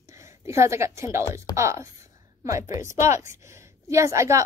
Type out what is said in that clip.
Because I got $10 off my first box. Yes, I got